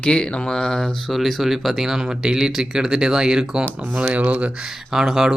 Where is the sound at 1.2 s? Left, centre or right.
Centre.